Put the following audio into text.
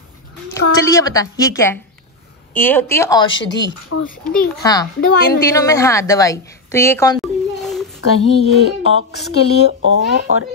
चलिए बता, ये क्या है? ये होती है औषधि। औषधि। हाँ, इन तीनों में, हाँ दवाई। तो ये कौन, कहीं ये ऑक्स के लिए ओ और।